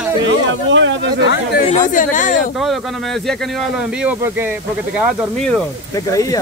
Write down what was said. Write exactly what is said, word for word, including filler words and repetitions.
Antes, antes te creía todo, cuando me decía que no iba a los en vivo porque, porque te quedabas dormido, te creía.